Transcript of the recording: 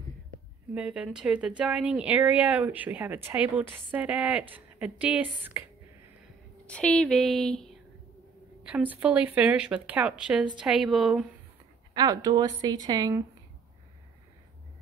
Move into the dining area, which we have a table to sit at, a desk, TV, comes fully furnished with couches, table, outdoor seating.